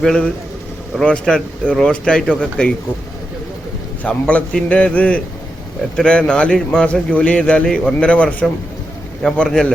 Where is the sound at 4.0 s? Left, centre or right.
Left.